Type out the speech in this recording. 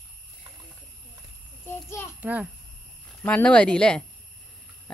ആ മണ്ണ് വാരിയില്ലേ?